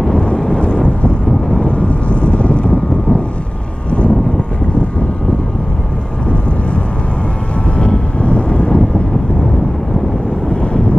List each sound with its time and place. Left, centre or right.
0.1 s vehicle: left
3.9 s wind noise: left
7.7 s vehicle: left
10.5 s wind noise: left